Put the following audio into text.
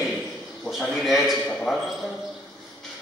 Πως αν είναι έτσι τα πράγματα,